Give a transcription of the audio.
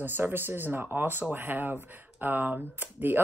And services, and I also have the